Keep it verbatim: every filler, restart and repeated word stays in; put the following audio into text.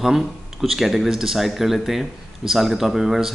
हम कुछ categories decide कर लेते हैं। मिसाल के तौर पर व्यूअर्स।